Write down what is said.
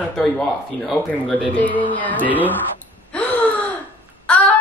Throw you off, you know? I think I'm gonna go dating. Dating, yeah. Dating? Oh!